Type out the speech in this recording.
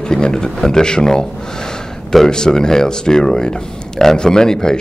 An additional dose of inhaled steroid. And for many patients,